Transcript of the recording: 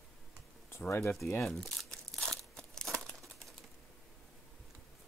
It's right at the end.